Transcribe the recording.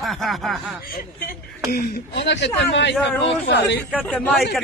Ona kad te majka pohvali. Kad te majka.